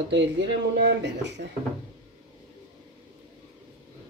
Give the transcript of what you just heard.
دایلیرمون هم برسه.